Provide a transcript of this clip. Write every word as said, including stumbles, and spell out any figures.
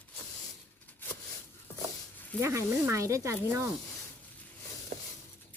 อย่าให้มันใหม่เด้อจ้าพี่น้อง